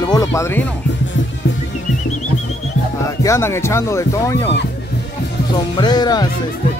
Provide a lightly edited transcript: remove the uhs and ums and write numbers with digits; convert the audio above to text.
El bolo padrino. Aquí andan echando de Toño. Sombreras,